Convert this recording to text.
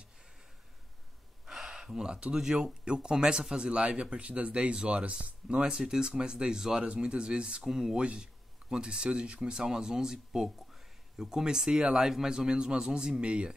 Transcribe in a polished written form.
Vamos lá, todo dia eu começo a fazer live a partir das 10 horas. Não é certeza que começa às 10 horas, muitas vezes, como hoje aconteceu de a gente começar umas 11 e pouco. Eu comecei a live mais ou menos umas 11h30.